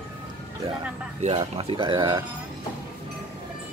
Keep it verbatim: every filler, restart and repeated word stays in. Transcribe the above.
Ya, ya, makasih Kak ya.